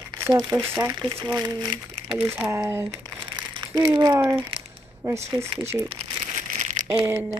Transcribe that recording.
So for snack this morning, I just have Granola bar, Rice Krispie treat, and